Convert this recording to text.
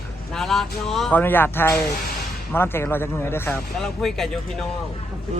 น่ารักเนาะ ขออนุญาตไทยหมอลำใจเกินร้อยจากมือด้วยครับ กำลังคุยกันอยู่พี่น้อง